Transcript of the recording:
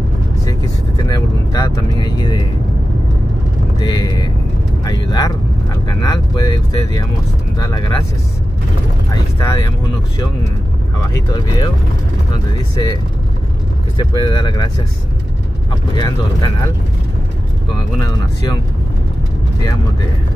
Así que si usted tiene voluntad también allí de ayudar al canal, puede usted, digamos, dar las gracias. Ahí está, digamos, una opción abajito del video donde dice que usted puede dar las gracias apoyando al canal con alguna donación, digamos, de